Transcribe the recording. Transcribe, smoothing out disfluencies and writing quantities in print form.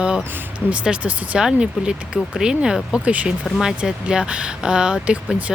Міністерства соціальної політики України. Поки що інформація для тих пенсіонерів,